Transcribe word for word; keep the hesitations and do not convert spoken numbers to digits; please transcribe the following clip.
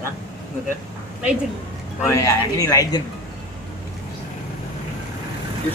Gitu. Legend. Oh ya, ini legend.